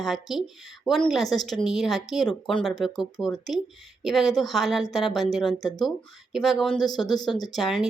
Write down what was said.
ಹಾಕಿ 1 ಗ್ಲಾಸಷ್ಟು ನೀರು ಹಾಕಿ ರುಬ್ಕೊಂಡು ಬರಬೇಕು ಪೂರ್ತಿ. ಇವಾಗ ಇದು ಹಾಲು ಹಾಲು ಥರ ಬಂದಿರುವಂಥದ್ದು. ಇವಾಗ ಒಂದು ಸೊದುಸೊಂದು ಚಾಳಣಿ.